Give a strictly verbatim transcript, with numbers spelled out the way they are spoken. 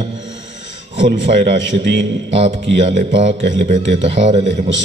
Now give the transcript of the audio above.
खुलफ़ाए राशिदीन, आपकी आले पाक, अहले बैत अतहार अलैहिमुस्सलाम।